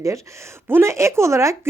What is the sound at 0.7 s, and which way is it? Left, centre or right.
A woman's voice, right.